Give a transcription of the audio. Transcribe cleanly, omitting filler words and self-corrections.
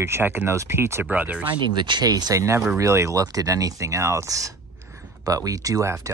You're checking those Pizza Brothers. Finding the chase, I never really looked at anything else, but we do have to